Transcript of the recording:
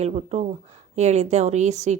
ಹೇಳ್ಬಿಟ್ಟು ಹೇಳಿದ್ದೆ. ಅವರು ಈ ಸ್ವೀಟ್.